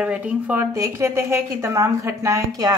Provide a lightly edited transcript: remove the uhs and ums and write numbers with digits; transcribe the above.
Waiting for. देख लेते हैं कि तमाम घटनाएं क्या।